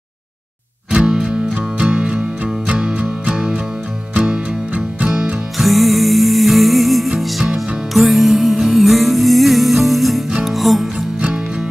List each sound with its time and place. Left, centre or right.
0.9 s music: centre
3.3 s music: centre
4.7 s music: right
5.6 s music: centre